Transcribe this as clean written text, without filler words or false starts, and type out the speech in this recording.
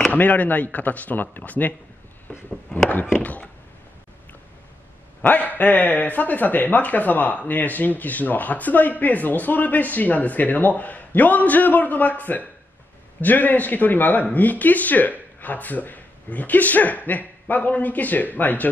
はめられない形となってますね。グッと。はい、さてさて、マキタ様、ね、新機種の発売ペース恐るべしなんですけれども、40V マックス、充電式トリマーが2機種発、2機種ね、まあこの2機種、まあ一応